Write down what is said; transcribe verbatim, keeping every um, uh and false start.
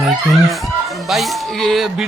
আলাইকুম। ভাই।